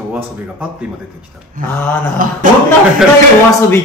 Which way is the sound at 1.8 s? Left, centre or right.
Centre.